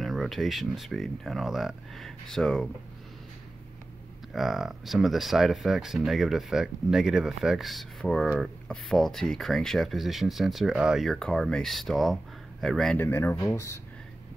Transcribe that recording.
And rotation speed and all that. So some of the side effects and negative effects for a faulty crankshaft position sensor, your car may stall at random intervals.